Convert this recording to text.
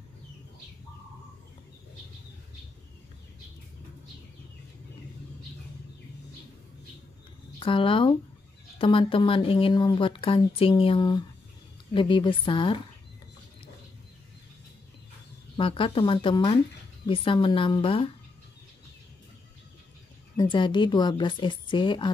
Kalau teman-teman ingin membuat kancing yang lebih besar, maka teman-teman bisa menambah menjadi 12 SC.